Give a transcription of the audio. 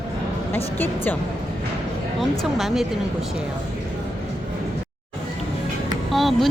맛있겠죠? 엄청 마음에 드는 곳이에요. 문.